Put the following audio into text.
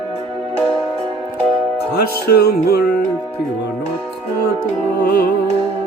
가슴을 비워놓고도.